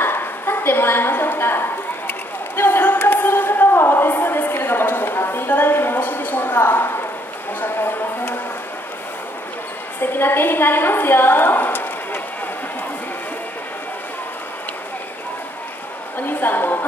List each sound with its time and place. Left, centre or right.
0.0 s a sound: left
7.6 s music: left
9.9 s a woman's voice: left
16.3 s a woman's voice: left